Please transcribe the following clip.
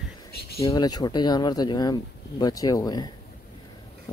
ये वाले छोटे जानवर तो जो हैं बचे हुए हैं।